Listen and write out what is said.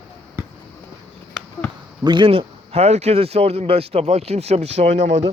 Bugün herkese sordum 5 defa. Kimse bir şey oynamadı.